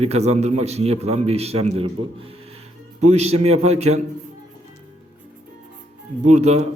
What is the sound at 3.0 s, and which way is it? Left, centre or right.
A man's voice, right.